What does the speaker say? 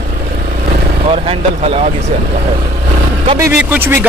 और हैंडल आगे से हल्का है। कभी भी कुछ भी।